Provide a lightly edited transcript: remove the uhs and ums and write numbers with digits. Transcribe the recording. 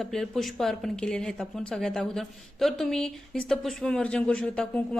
आपल्याला पुष्प अर्पण केलेले आहेत आपण सगळ्यात अगोदर. तर तुम्ही नुसतं पुष्पमर्जन करू शकता, कुंकुम.